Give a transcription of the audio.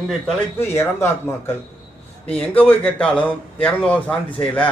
இன்றைய தலைப்பு இறந்த ஆத்மாக்கள். நீ எங்கே போய் கேட்டாலும் இறந்தவங்க சாந்தி செய்யலை.